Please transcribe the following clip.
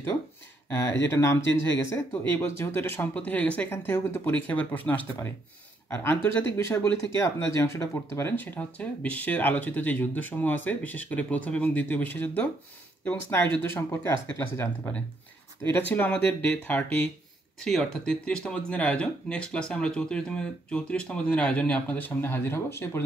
যেটা নাম চেঞ্জ হয়ে গেছে। তো এই বছর যেহেতু এটা সম্প্রতি হয়ে গেছে, এখান থেকেও কিন্তু পরীক্ষা এবার প্রশ্ন আসতে পারে। আর আন্তর্জাতিক বিষয়াবলী থেকে আপনার যে অংশটা পড়তে পারেন সেটা হচ্ছে বিশ্বের আলোচিত যে যুদ্ধসমূহ আছে, বিশেষ করে প্রথম এবং দ্বিতীয় বিশ্বযুদ্ধ এবং স্নায়ুযুদ্ধ সম্পর্কে আজকের ক্লাসে জানতে পারেন। তো এটা ছিল আমাদের ডে 33 অর্থাৎ 33তম দিনের আয়োজন। নেক্সট ক্লাসে আমরা 34তম দিনের আয়োজন নিয়ে আপনাদের সামনে হাজির হব। সে পর্যন্ত।